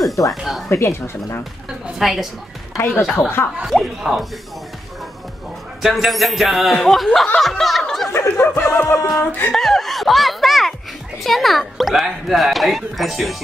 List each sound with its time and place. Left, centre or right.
0.4 s speech: centre
0.7 s speech: left
2.0 s speech: centre
3.2 s speech: left
3.6 s speech: centre
5.8 s speech: centre
7.3 s snicker: centre
8.1 s snicker: left
9.2 s speech: left
9.5 s speech: centre